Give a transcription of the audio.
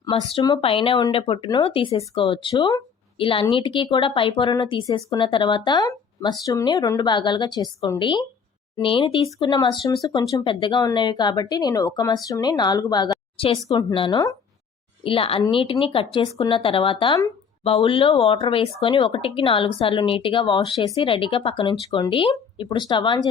Mushroom పైన ఉండే పొట్టును తీసేసుకోవచ్చు. ఇలా అన్నిటికీ కూడా పై పొరను తీసేసుకున్న తర్వాత మష్రూమ్ని రెండు భాగాలుగా చేసుకోండి. నేను తీసుకున్న మష్రూమ్స్ కొంచెం పెద్దగా ఉన్నవి కాబట్టి నేను ఒక మష్రూమ్ని నాలుగు భాగాలు చేసుకుంటున్నాను. ఇలా అన్నిటినీ కట్ చేసుకున్న తర్వాత బౌల్లో వాటర్ వేసుకొని 1కి 4 సార్లు నీట్గా వాష్ చేసి రెడీగా పక్కనుంచుకోండి. ఇప్పుడు స్టవ్ ఆన్.